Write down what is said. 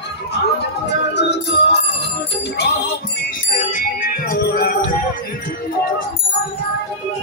আমরা দুজন রব নিশে দিনে ও রাতে।